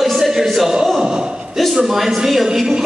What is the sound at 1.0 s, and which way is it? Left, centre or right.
Speech, right.